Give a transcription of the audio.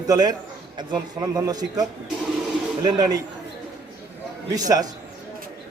বিদ্যালয়ের একজন স্বনামধন্য শিক্ষক হেলেন রানী বিশ্বাস।